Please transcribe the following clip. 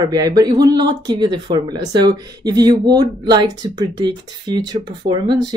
BI, but it will not give you the formula. So if you would like to predict future performance,